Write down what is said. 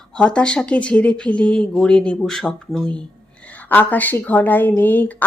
হতাশাকে ঝেড়ে ফেলে গড়ে নেব স্বপ্নই। আকাশে ঘনায় মেঘ।